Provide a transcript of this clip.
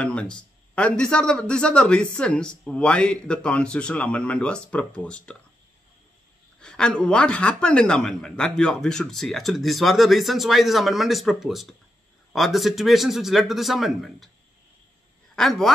Amendments. And these are the reasons why the constitutional amendment was proposed. And what happened in the amendment that we should see. Actually, these were the reasons why this amendment is proposed, or the situations which led to this amendment. And what